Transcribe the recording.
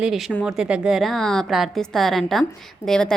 విష్ణుమూర్తి దగ్గర ప్రార్థిస్తారంట దేవతలు.